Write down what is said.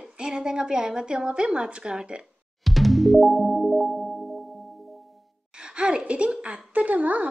එහෙනම් දැන් අපි ආයෙමත් යමු අපේ මාතෘකාවට. හරි. ඉතින් ඇත්තටම.